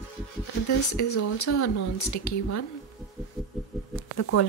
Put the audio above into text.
This is also a non-sticky one. The quality.